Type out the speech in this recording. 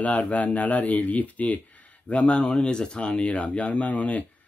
Və nələr eləyibdi və mən onu necə tanıyıram. Yəni mən onu.